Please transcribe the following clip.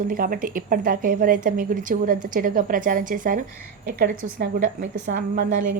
కాబట్టి ఇప్పటిదాకా ఎవరైతే మీ గురించి ఊరంతా చెడుగా ప్రచారం చేశారో, ఎక్కడ చూసినా కూడా మీకు సంబంధం లేని.